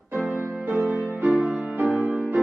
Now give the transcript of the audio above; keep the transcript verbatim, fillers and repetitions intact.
(no speech)